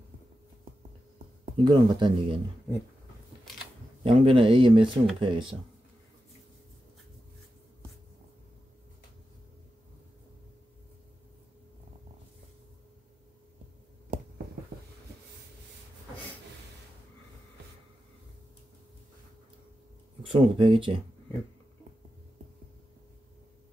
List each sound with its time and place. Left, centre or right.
1.6 s speech: centre
4.0 s speech: right
20.2 s speech: right